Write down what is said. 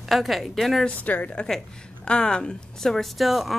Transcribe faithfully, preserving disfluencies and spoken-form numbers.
Okay, dinner's stirred. Okay, um, so we're still on.